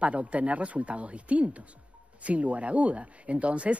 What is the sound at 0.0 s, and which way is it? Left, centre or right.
Speech, right.